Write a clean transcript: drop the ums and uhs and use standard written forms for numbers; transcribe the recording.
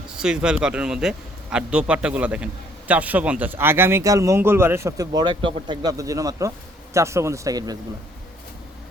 Swiss ভয়েল কটনের মধ্যে। আর দোপাট্টাগুলো দেখেন, 450। আগামীকাল মঙ্গলবারের সবচেয়ে বড় একটা অফার থাকবে আপনার জন্য, মাত্র 450 টাকা ড্রেসগুলো।